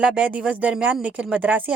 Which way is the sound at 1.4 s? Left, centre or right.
Right.